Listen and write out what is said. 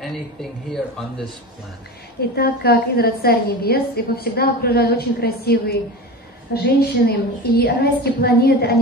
Anything here on this planet. И так как Индра царь небес, его всегда окружают очень красивые женщины, и райские планеты, они